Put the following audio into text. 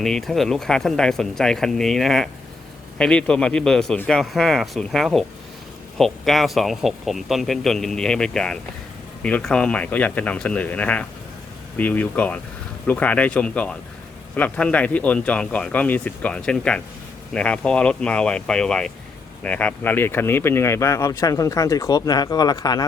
นี้ถ้าเกิดลูกค้าท่านใดสนใจคันนี้นะฮะ ให้รีบโทรมาที่เบอร์ 0950566926 ผมต้นเพชรยนต์ยินดีให้บริการ มีรถเข้ามาใหม่ก็อยากจะนำเสนอนะฮะ รีวิวก่อน ลูกค้าได้ชมก่อนสำหรับท่านใดที่โอนจองก่อนก็มีสิทธิ์ก่อนเช่นกันนะครับ เพราะว่ารถมาไวไปไว นะครับรายละเอียดคันนี้เป็นยังไงบ้างออปชั่นค่อนข้างจะครบนะฮะก็ราคาน่า